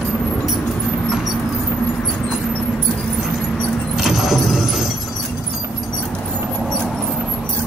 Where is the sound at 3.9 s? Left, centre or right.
Centre.